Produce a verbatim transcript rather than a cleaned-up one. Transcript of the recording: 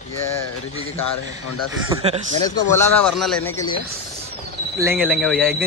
ये ऋषि की कार है, होंडा सिटी। मैंने इसको बोला था वरना लेने के लिए। लेंगे लेंगे भैया एक दिन।